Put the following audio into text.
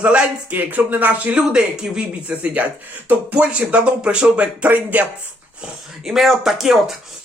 Зеленський, якщо б не наші люди, які в Ібіці сидять, то в Польщі б давно прийшов би трендець. І ми от такі от.